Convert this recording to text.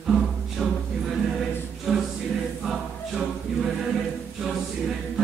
Fa, ciò, venerem, ciò si re, fa, ciò, venerem, ciò si re.